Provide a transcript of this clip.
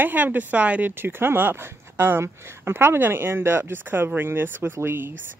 I have decided to come up. I'm probably going to end up just covering this with leaves.